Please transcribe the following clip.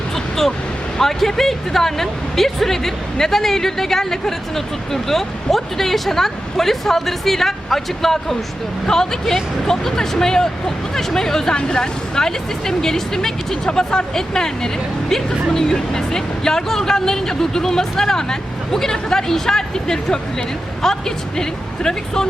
Tuttu. AKP iktidarının bir süredir neden Eylül'de gel nakaratını tutturduğu ODTÜ'de yaşanan polis saldırısıyla açıklığa kavuştu. Kaldı ki toplu taşımayı özendiren, raylı sistemi geliştirmek için çaba sarf etmeyenlerin bir kısmının yürütmesi yargı organlarınca durdurulmasına rağmen bugüne kadar inşa ettikleri köprülerin, alt geçitlerin trafik sorunu